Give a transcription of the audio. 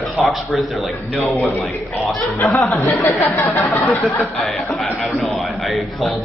Hawksworth. They're like, no. I'm like, awesome. I don't know. I called.